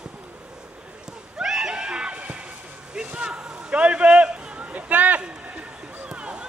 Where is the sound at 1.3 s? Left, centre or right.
Centre; by 2.4 s right.